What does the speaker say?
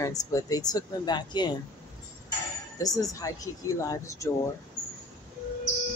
But they took them back in. This is Hikiki Live's door.